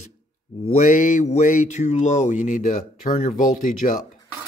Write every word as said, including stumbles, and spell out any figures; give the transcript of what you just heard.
Way, way too low. You need to turn your voltage up.